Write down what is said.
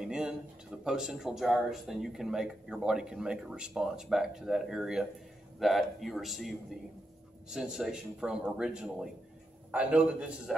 In to the postcentral gyrus, then you can make, your body can make a response back to that area that you received the sensation from originally. I know that this is